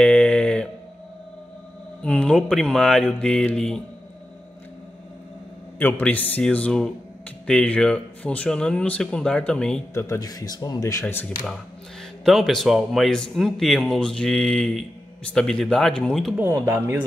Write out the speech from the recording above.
No primário dele eu preciso que esteja funcionando e no secundário também. Eita, tá difícil. Vamos deixar isso aqui pra lá. Então, pessoal, mas em termos de estabilidade, muito bom. Da mesa.